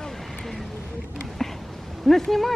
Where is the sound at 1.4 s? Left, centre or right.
Centre.